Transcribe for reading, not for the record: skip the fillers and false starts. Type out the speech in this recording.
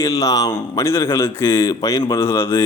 எல்லாம் மனிதர்களுக்கு பயன்படுகிறது.